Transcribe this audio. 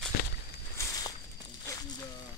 Bongkok juga.